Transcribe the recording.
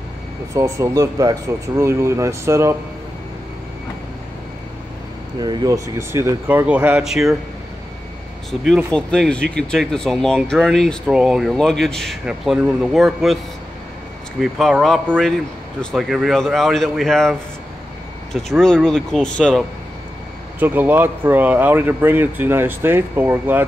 It's also a liftback, so it's a really, really nice setup. There you go. So you can see the cargo hatch here. So the beautiful thing is you can take this on long journeys, throw all your luggage, have plenty of room to work with. It's gonna be power operated, just like every other Audi that we have. So it's a really, really cool setup. Took a lot for Audi to bring it to the United States, but we're glad.